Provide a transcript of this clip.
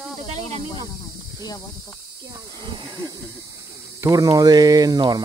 Turno de Norma.